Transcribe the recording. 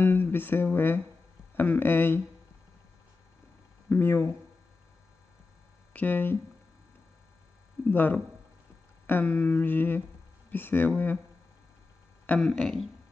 N بيساوي MA mu K ضرب MG بيساوي MA.